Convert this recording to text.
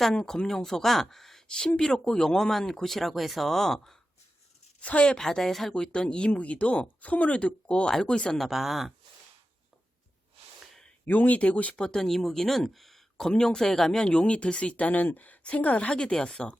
검룡소가 신비롭고 영험한 곳이라고 해서 서해 바다에 살고 있던 이무기도 소문을 듣고 알고 있었나 봐. 용이 되고 싶었던 이무기는 검룡소에 가면 용이 될 수 있다는 생각을 하게 되었어.